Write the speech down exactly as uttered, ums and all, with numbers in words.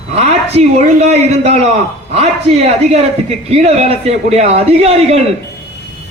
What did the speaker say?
ஆட்சி ஒழுங்கா இருந்தாலும் ஆட்சி அதிகாரத்துக்கு கீழே வேலை செய்யக்கூடிய அதிகாரிகள்.